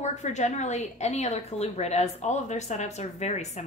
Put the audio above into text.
Work for generally any other colubrid, as all of their setups are very similar.